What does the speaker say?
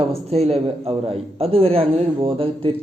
അവസ്ഥയിൽ അവരായി. അതുവരെ അങ്ങനെ ഒരു ബോധം.